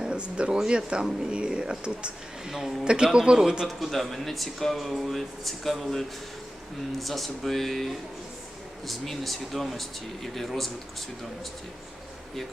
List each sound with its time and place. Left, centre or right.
0.0 s a sound: right
0.7 s speech: centre
2.5 s speech: centre
3.7 s speech: centre